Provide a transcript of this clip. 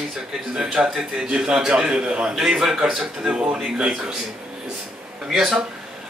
सके जितना चाहते थे, जितना चाहते थे, हाँ जी। डिलीवर कर सकते थे, वो नहीं कर सके। मियाँ साहब।